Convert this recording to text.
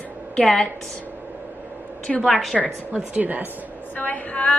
Get two black shirts. Let's do this. So I have